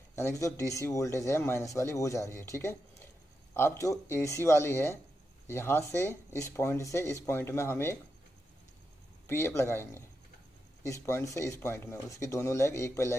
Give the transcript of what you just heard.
यानी कि जो डीसी वोल्टेज है माइनस वाली वो जा रही है, ठीक है। अब जो एसी वाली है, यहाँ से इस पॉइंट से इस पॉइंट में हम एक पीएफ लगाएंगे, इस पॉइंट से इस पॉइंट में, उसकी दोनों लेग एक पर।